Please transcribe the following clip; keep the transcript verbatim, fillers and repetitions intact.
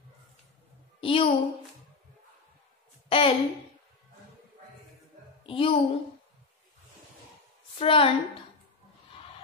U L U front.